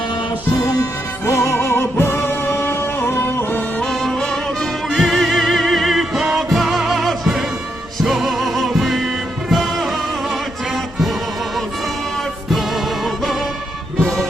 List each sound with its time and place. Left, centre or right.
1.3 s music: left
3.8 s music: centre